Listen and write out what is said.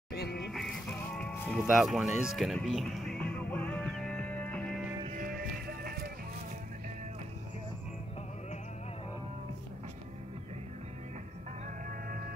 Family. Well, that one is gonna be.